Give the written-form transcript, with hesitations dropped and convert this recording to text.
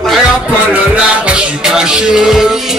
Ayọ̀pọ̀lọ́lá ọ̀ṣìkà ṣe.